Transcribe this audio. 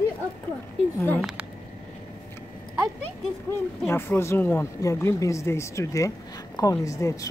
Okra inside. I think it's green beans. Yeah, frozen one. Yeah, green beans there is too there. Corn is there too.